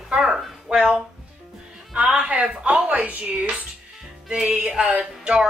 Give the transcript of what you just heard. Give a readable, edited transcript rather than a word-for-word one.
Burn? Well, I have always used the dark.